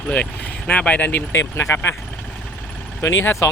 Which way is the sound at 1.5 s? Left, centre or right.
Left.